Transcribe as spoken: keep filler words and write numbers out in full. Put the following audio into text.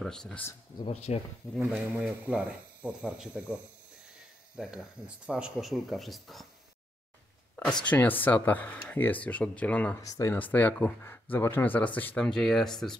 Teraz zobaczcie, jak wyglądają moje okulary po otwarciu tego dekla. Więc twarz, koszulka, wszystko. A skrzynia z Seata jest już oddzielona, stoi na stojaku. Zobaczymy zaraz, co się tam dzieje z tym.